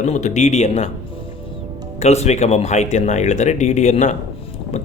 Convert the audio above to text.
ಮತ್ತು DDಯನ್ನು ಕಳಿಸ್ಬೇಕೆಂಬ ಮಾಹಿತಿಯನ್ನು ಹೇಳಿದ್ದಾರೆ. DDಯನ್ನು ಮತ್ತು.